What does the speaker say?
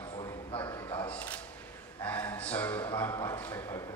Falling likely dice. And I like to play poker.